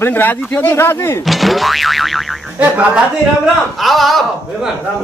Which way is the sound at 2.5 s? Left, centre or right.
Centre.